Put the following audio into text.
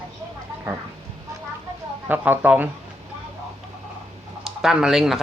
ครับ ผักขาวตอง ต้านมะเร็งนะค